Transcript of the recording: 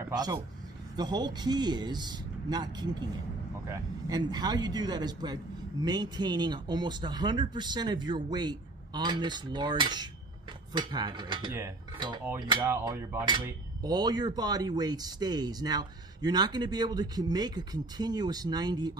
So the whole key is not kinking it. Okay. And how you do that is by maintaining almost 100% of your weight on this large foot pad right here. Yeah, so all you got, all your body weight? All your body weight stays. Now, you're not going to be able to make a continuous 90